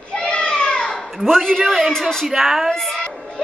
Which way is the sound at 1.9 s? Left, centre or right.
Centre.